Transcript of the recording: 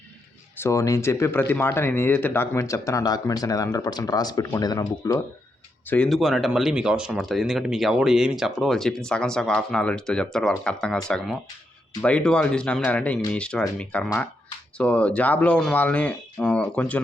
So నేను చెప్పే ప్రతి మాట, నేను ఏదైతే డాక్యుమెంట్ చెప్తానో ఆ డాక్యుమెంట్స్ అనేది 100% రాసి పెట్టుకోండి ఏదైనా బుక్లో. సో ఎందుకు అని అంటే మళ్ళీ మీకు అవసరం పడుతుంది. ఎందుకంటే మీకు ఎవడు ఏమి చెప్పడు, వాళ్ళు చెప్పిన సగం సగం హాఫ్ నాలెడ్జ్తో చెప్తారు, వాళ్ళకి అర్థం కాదు సగము. బయట వాళ్ళు చూసి నమ్మినారంటే ఇంక మీ ఇష్టం, అది మీ కర్మ. సో జాబ్లో ఉన్న వాళ్ళని కొంచెం.